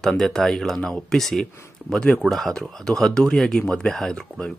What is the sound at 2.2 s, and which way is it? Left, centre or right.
Speech, centre.